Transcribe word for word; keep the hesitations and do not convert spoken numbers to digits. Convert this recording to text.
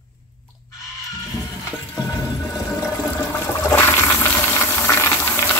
(no speech)